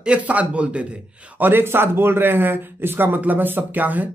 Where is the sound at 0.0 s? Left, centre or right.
Right.